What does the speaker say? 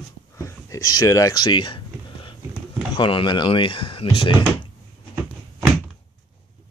It should actually, hold on a minute, let me see.